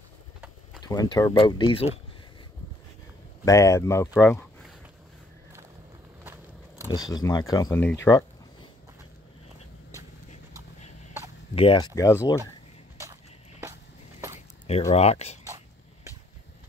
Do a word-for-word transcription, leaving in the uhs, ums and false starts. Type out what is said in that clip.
Twin turbo diesel. Bad mofro. This is my company truck. Gas guzzler. It rocks.